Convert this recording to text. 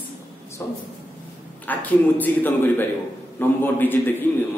Show ଆଖି ମୁଜିକି ତମେ କରିପାରିବ, ନମ୍ବର ଡିଜିଟ୍ ଦେଖି।